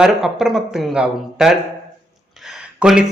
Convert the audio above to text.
అప్రమత్తంగా ఉంటారు. కొన్ని.